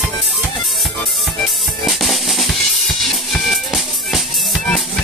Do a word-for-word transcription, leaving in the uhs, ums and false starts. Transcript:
(no speech)